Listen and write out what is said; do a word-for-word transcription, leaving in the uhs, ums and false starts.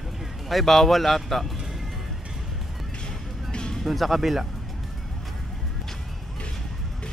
Ay, bawal ata. Doon sa kabila.